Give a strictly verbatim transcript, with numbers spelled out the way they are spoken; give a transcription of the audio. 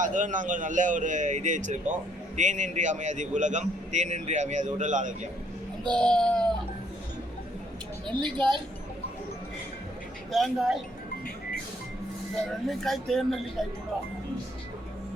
அதோடு நாங்கள் நல்ல ஒரு இது வச்சுருக்கோம். தேனின்றி அமையாது உலகம், தேனின்றி அமையாது உடல் ஆரோக்கியம். அந்த நெல்லிக்காய், தேங்காய், இந்த நெல்லிக்காய், தேன் நெல்லிக்காய் போடுவாங்க.